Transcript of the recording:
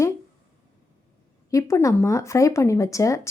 இப்போ நம்ம ஃப்ரை பண்ணி வச்ச